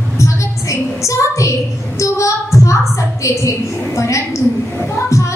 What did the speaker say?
भगत सिंह चाहते तो वह भाग सकते थे, परंतु वह।